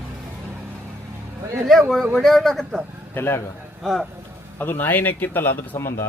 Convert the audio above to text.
ಇಲ್ಲೇ ಓಡಾಡ್ಲಕತ್ತ. ತಲ್ಯಾಗ? ಹಾ. ಅದು ನಾಯಿ ನೆಕ್ಕಿತ್ತಲ್ಲ, ಅದ್ರ ಸಂಬಂಧ.